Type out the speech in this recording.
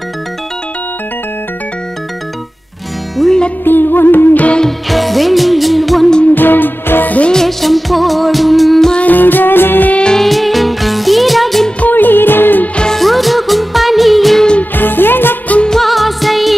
உள்ளத்தில் ஒன்று வெளியில் ஒன்று வேஷம் போடும் மனிதனே, இரவின் குளிரில் உருகும் பனியில் எனக்கும் ஆசை.